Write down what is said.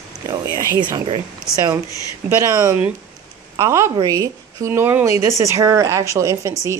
Oh yeah, he's hungry. So, but Aubree, who normally, this is her actual infant seat.